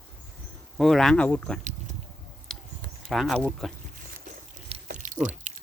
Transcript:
โอ้ล้างอาวุธก่อน ล้างอาวุธก่อน โอ้ย